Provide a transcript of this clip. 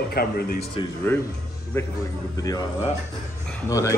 A camera in these two's room. We make a fucking good video out of that. No, thanks.